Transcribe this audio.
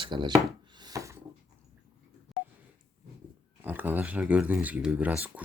Kalacak. Arkadaşlar gördüğünüz gibi biraz.